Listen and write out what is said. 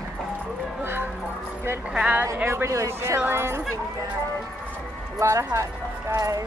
Good crowd. Everybody was chilling. A lot of hot guys.